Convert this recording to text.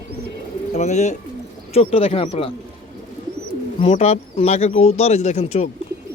এবং এই যে চোখটা দেখেন আপনারা, মোটা নাকের কবুতর, এই যে দেখেন চোখ।